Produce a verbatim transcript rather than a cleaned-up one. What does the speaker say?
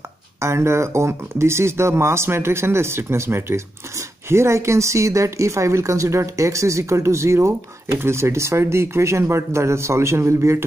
And uh, um, this is the mass matrix and the stiffness matrix. Here I can see that if I will consider x is equal to zero, it will satisfy the equation, but the solution will be a